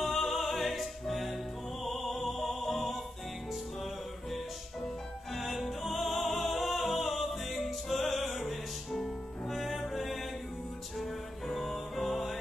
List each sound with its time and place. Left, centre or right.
0.0 s music: centre
5.3 s music: centre
11.5 s music: centre